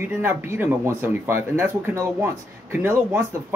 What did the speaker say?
You did not beat him at 175, and that's what Canelo wants. Canelo wants to fight.